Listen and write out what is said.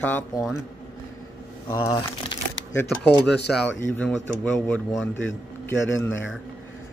Top one. You have to pull this out even with the Wilwood one to get in there.